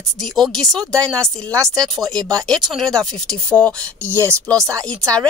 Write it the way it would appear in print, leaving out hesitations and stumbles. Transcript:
The Ogiso dynasty lasted for about 854 years, plus her